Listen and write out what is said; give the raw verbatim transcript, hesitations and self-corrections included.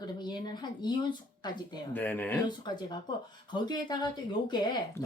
그러면 얘는 한 이 온스까지 돼요. 네네. 이 온스까지 갖고 거기에다가 또 요게.